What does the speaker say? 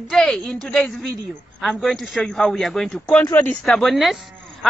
Today, in today's video, I'm going to show you how we are going to control the stubbornness.